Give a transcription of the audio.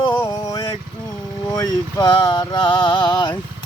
একটু ওই পাড়ায়।